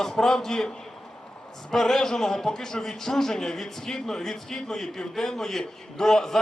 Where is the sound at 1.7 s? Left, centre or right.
Centre.